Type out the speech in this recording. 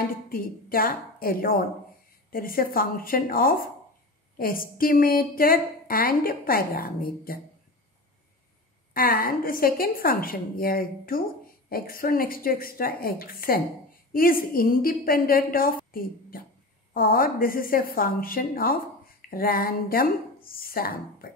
And theta alone. There is a function of estimator and parameter. And the second function L2 x1 x2 etc xn is independent of theta, or this is a function of random sample.